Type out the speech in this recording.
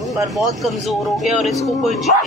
पर बहुत कमज़ोर हो गया और इसको कोई।